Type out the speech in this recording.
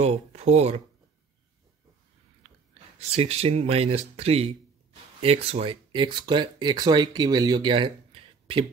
तो 4 16 minus 3 xy, x square xy की value क्या है?